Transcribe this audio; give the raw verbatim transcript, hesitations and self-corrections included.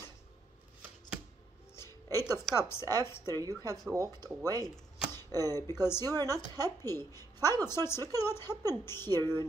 Eight of Cups, after you have walked away, uh, because you were not happy. Five of Swords, look at what happened here, you